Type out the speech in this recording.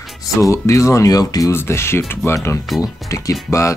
So this one you have to use the shift button to take it back.